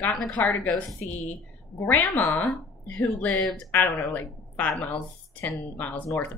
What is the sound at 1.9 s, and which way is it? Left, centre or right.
A woman's voice, left.